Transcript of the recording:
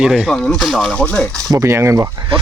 เลย ช่วงนี้มันเป็นดอกแล้วหดเลย บ่เป็นหยังกันบ่ หด